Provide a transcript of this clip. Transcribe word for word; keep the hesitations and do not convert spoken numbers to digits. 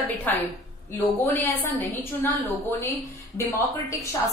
बिठाएं। लोगों ने ऐसा नहीं चुना, लोगों ने डेमोक्रेटिक शासन।